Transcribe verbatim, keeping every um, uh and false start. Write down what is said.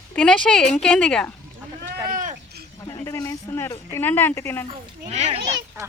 తినేసే, ఇంకేందిగా అంటే తినేస్తున్నారు. తినండి అంటే తినండి.